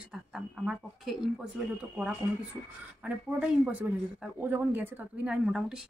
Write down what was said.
থাকতাম, আমার পক্ষে ইম্পসিবল হতো করা কোনো কিছু, মানে পুরোটাই ইম্পসিবল হয়ে যেত। তার ও যখন গেছে ততদিন আমি মোটামুটি।